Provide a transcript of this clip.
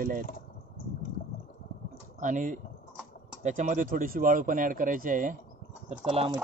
आहेत आणि त्याच्यामध्ये थोडीशी वाळू पण ॲड करायची आहे. तर चला.